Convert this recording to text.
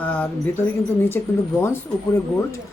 আর ভিতরে কিন্তু নিচে কিন্তু ব্রোঞ্জ, উপরে গোল্ড।